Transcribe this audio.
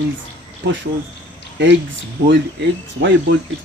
Posho, eggs, boiled eggs. Why boiled eggs?